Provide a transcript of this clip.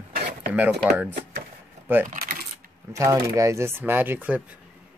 The metal cards. But I'm telling you guys, this MagiClip